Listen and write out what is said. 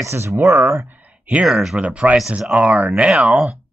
Prices were. Here's where the prices are now.